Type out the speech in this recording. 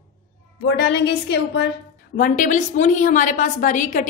वो डालेंगे इसके ऊपर। 1 टेबल स्पून ही हमारे पास बारीक कटी।